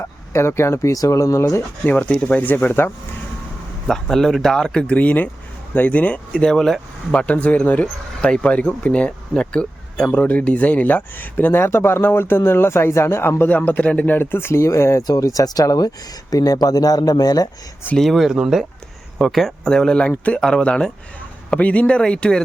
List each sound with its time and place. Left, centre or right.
0.0 s speech: left
1.9 s speech: centre
3.8 s speech: centre; by 15.0 s left
15.0 s speech: left
17.9 s speech: centre